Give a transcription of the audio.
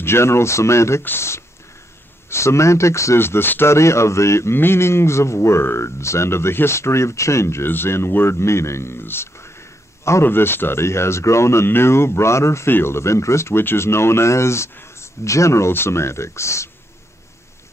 General semantics. Semantics is the study of the meanings of words and of the history of changes in word meanings. Out of this study has grown a new, broader field of interest which is known as general semantics.